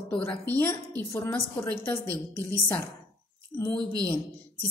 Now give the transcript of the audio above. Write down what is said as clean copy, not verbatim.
Ortografía y formas correctas de utilizar. Muy bien. Si